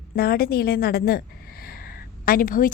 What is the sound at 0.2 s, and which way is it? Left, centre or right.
Speech, left.